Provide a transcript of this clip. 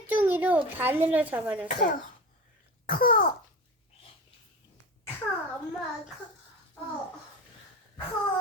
색종이로 반으로 접어줬어요. 커. 커, 엄마, 커, 어, 커.